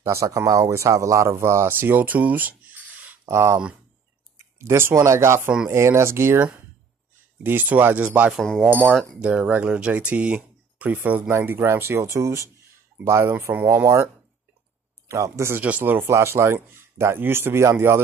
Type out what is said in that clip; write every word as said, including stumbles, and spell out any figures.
That's how come I always have a lot of uh, C O twos. Um, this one I got from A N S Gear. These two I just buy from Walmart. They're regular J T pre-filled ninety gram C O twos. Buy them from Walmart. Uh, this is just a little flashlight that used to be on the other